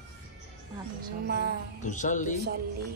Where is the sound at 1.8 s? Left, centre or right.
Left.